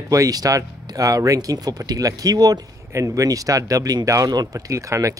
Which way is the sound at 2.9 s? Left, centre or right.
Right.